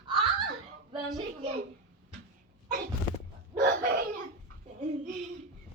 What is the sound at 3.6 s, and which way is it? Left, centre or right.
Chicken, right.